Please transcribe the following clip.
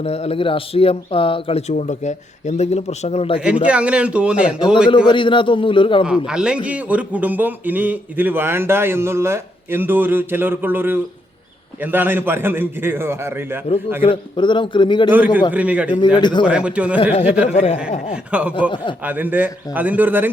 അല്ലെങ്കിൽ രാഷ്ട്രീയം കളിച്ചുകൊണ്ടൊക്കെ എന്തെങ്കിലും പ്രശ്നങ്ങൾ ഉണ്ടാക്കി എനിക്ക് അങ്ങനെയാണ് തോന്നിയത്. എന്തോ എന്നതിലുപരി ഇതിനകത്തൊന്നുമില്ല, ഒരു കഴമ്പുമില്ല. അല്ലെങ്കിൽ ഒരു കുടുംബം ഇനി ഇതിൽ വേണ്ട എന്നുള്ള എന്തോ ഒരു ചിലവർക്കുള്ളൊരു എന്താണ് അതിന് പറയാന്ന് എനിക്ക് അറിയില്ല. ഒരു തരം കൃമികടി. ഒരു കൃമികടി, ഞാനിത് പറയാൻ പറ്റുമെന്ന്. അപ്പോ അതിന്റെ ഒരു തരം.